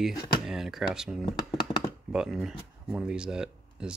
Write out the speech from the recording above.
and a Craftsman button. One of these that is